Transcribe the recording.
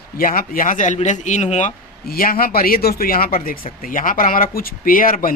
यहाँ से LPDS इन हुआ, यहाँ पर ये दोस्तों यहाँ पर देख सकते हैं, यहाँ पर हमारा कुछ पेयर बन।